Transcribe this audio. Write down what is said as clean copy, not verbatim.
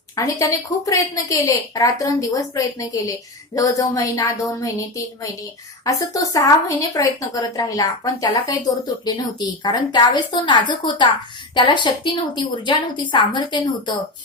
आणि त्याने खूप प्रयत्न केले, रात्रंदिवस प्रयत्न केले, जवळजवळ महिना, 2 महिने, 3 महिने असं तो 6 महिने प्रयत्न करत राहिला, पण त्याला काही दोर तुटली नव्हती. कारण त्यावेळेस तो नाजूक होता, त्याला शक्ती नव्हती, ऊर्जा नव्हती, सामर्थ्य नव्हतं.